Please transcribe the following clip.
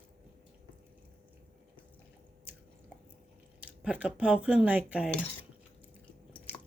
ผัดกะเพราเครื่องในไก่